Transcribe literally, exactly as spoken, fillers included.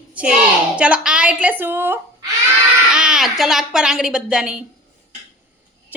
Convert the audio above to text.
છે. ચલો, આ એટલે શું? આગ. ચલો, આગ પર આંગળી બધાની.